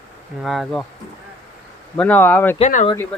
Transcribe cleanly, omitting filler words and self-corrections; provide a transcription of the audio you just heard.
હા, જો બનાવો આપણે કેના રોટલી.